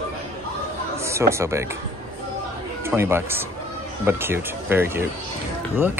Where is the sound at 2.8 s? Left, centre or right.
Centre.